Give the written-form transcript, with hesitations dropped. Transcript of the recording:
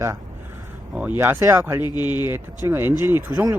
이 아세아 관리기의 특징은 엔진이 두 종류.